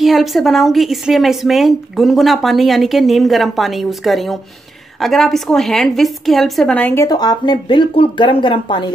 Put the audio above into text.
की हेल्प से बनाऊंगी, इसलिए मैं इसमें गुनगुना पानी यानी कि नीम गर्म पानी यूज़ कर रही हूँ। अगर आप इसको हैंड विस्क की हेल्प से बनाएंगे तो आपने बिल्कुल गरम गरम पानी।